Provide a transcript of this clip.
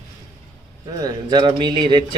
হ্যাঁ, যারা মিলি রেড।